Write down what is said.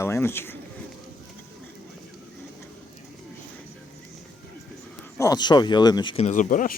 Ялиночка. Ну, от що в ялиночки не забереш.